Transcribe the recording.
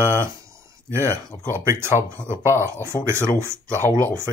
Yeah, I've got a big tub of butter. I thought this had all, the whole lot will fit.